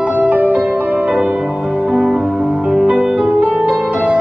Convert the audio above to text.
(no speech)